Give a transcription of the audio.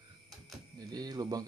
Jadi lubang.